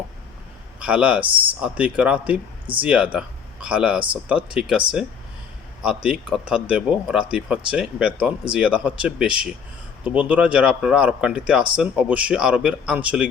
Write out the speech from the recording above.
খালাস আতিক রাতিব জিয়াদা। খালাস অর্থাৎ ঠিক আছে, আতিক অর্থাৎ দেব, রাতিব হচ্ছে বেতন, জিয়াদা হচ্ছে বেশি। তো বন্ধুরা, যারা আপনারা আরব কান্ট্রিতে আসেন অবশ্যই আরবের আঞ্চলিক।